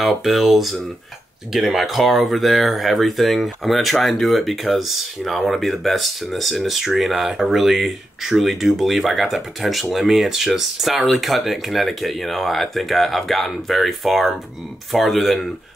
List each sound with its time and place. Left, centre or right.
0.0 s speech: centre